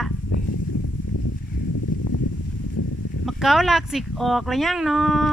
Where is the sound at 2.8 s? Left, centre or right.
Left.